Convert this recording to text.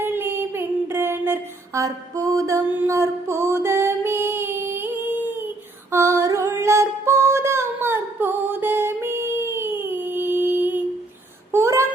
வென்றனர். அற்புதம் அற்புதமே, அருள் அற்புதம் அற்புதமே. புறம்.